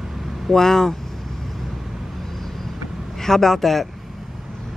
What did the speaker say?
Wow. How about that?